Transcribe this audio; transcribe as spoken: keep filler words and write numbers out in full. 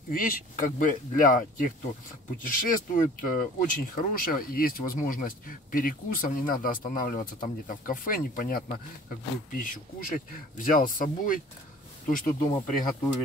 Вещь как бы для тех, кто путешествует, очень хорошая. Есть возможность перекусов, не надо останавливаться там где-то в кафе, непонятно какую пищу кушать. Взял с собой то, что дома приготовили.